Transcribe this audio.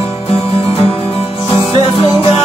She says we got.